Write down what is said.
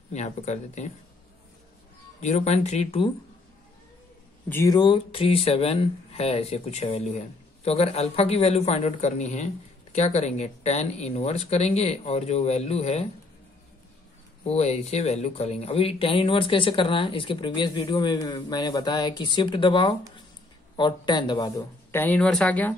यहाँ पे कर देते हैं 0.32037 है, ऐसे कुछ है वैल्यू है। तो अगर अल्फा की value find out करनी है तो क्या करेंगे, टेन इनवर्स करेंगे और जो वैल्यू है वो ऐसे वैल्यू करेंगे। अभी टेन इनवर्स कैसे करना है, इसके प्रीवियस वीडियो में मैंने बताया है कि शिफ्ट दबाओ और टेन दबा दो, टेन इनवर्स आ गया।